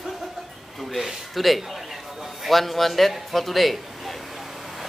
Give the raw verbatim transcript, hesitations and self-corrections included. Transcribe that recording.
Two day. Today. One one date for today.